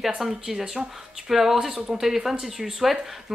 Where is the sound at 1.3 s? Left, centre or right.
Centre.